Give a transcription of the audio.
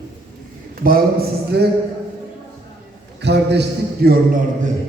Bağımsızlık, kardeşlik diyorlardı.